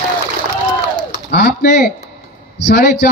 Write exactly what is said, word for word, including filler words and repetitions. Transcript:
आपने साढ़े चार।